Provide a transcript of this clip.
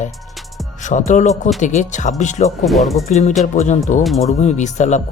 17 লক্ষ থেকে 26 লক্ষ বর্গ কিলোমিটার পর্যন্ত মরুভূমি বিস্তার লাভ।